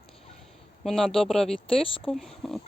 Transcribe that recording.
Вона добра від тиску.